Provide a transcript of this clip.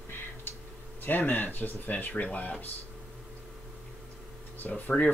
10 minutes just to finish 3 laps. So 30 or